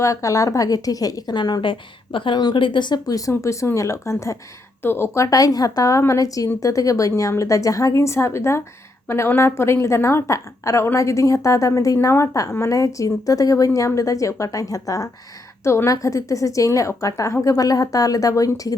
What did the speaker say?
ᱠᱟᱞᱟᱨ ᱵᱷᱟᱜᱮ ᱴᱷᱤᱠ ᱦᱮᱡ ᱟᱠᱟᱱᱟ ᱱᱚᱰᱮ, ᱵᱟᱠᱷᱟᱱ ᱩᱱ ᱜᱷᱟᱹᱲᱤᱡ ᱫᱚ ᱥᱮ ᱯᱩᱭᱥᱩᱝ ᱯᱩᱭᱥᱩᱝ ᱧᱮᱞᱚᱜ ᱠᱟᱱ ᱛᱟᱦᱮᱸᱫ᱾ ᱛᱚ ᱚᱠᱟᱴᱟᱜ ᱤᱧ ᱦᱟᱛᱟᱣᱟ, ᱢᱟᱱᱮ ᱪᱤᱱᱛᱟᱹ ᱛᱮᱜᱮ ᱵᱟᱹᱧ ᱧᱟᱢ ᱞᱮᱫᱟ᱾ ᱡᱟᱦᱟᱸ ᱜᱤᱧ ᱥᱟᱵ ᱮᱫᱟ, ᱢᱟᱱᱮ ᱚᱱᱟ ᱯᱚᱨᱮᱧ ᱞᱟᱹᱭᱫᱟ ᱱᱟᱣᱟᱴᱟᱜ, ᱟᱨ ᱚᱱᱟ ᱡᱩᱫᱤᱧ ᱦᱟᱛᱟᱣ ᱮᱫᱟ, ᱢᱮᱱᱫᱟᱹᱧ ᱱᱟᱣᱟᱴᱟᱜ, ᱢᱟᱱᱮ ᱪᱤᱱᱛᱟᱹ ᱛᱮᱜᱮ ᱵᱟᱹᱧ ᱧᱟᱢ ᱞᱮᱫᱟ ᱡᱮ ᱚᱠᱟᱴᱟᱜ ᱤᱧ ᱦᱟᱛᱟᱣᱟ᱾ ᱛᱚ ᱚᱱᱟ ᱠᱷᱟᱹᱛᱤᱨ ᱛᱮ ᱥᱮ ᱪᱮᱫ ᱤᱧ ᱞᱟᱹᱭᱟ, ᱚᱠᱟᱴᱟᱜ ᱦᱚᱸ ᱜᱮ ᱵᱟᱞᱮ ᱦᱟᱛᱟᱣ ᱞᱮᱫᱟ, ᱵᱟᱹᱧ ᱴᱷᱤᱠ᱾